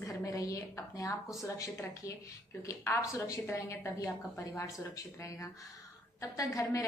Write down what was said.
घर में रहिए, अपने आप को सुरक्षित रखिए, क्योंकि आप सुरक्षित रहेंगे तभी आपका परिवार सुरक्षित रहेगा। तब तक घर में।